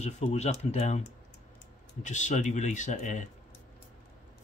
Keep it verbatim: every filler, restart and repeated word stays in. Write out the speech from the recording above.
And forwards, up and down, and just slowly release that air.